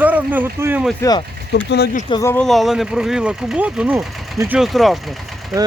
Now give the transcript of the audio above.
Зараз ми готуємося, тобто Надюшка завела, але не прогріла куботу, ну нічого страшного.